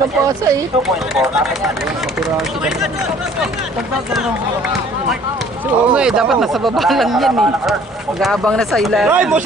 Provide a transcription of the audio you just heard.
Pasa eh. 2.4 natin yan. So, oo nga eh, dapat nasa baba lang yan eh. Mag-aabang na sa ilalim. Roy, mo.